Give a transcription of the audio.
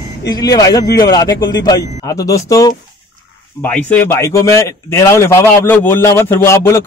इसलिए भाई साहब वीडियो बनाते हैं कुलदीप भाई। हाँ तो दोस्तों भाई को मैं दे रहा हूँ लिफाफा, आप लोग बोलना मत, फिर वो आप बोलो।